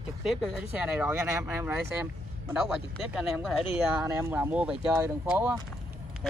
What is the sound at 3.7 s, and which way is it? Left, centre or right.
Speech, centre.